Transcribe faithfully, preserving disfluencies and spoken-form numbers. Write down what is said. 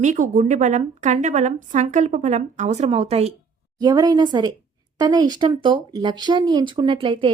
మీకు గుండె బలం, కండబలం, సంకల్ప బలం అవసరమవుతాయి. ఎవరైనా సరే తన ఇష్టంతో లక్ష్యాన్ని ఎంచుకున్నట్లయితే.